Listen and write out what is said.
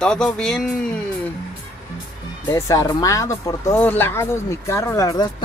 Todo bien desarmado por todos lados. Mi carro, la verdad, está